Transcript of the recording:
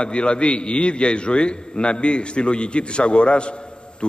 Δηλαδή η ίδια η ζωή να μπει στη λογική της αγοράς του.